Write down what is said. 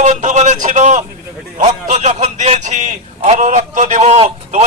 বন্ধু বলেছিল, রক্ত যখন দিয়েছি আরো রক্ত দিব।